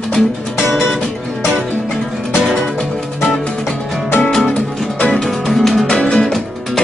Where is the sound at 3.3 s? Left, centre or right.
Centre.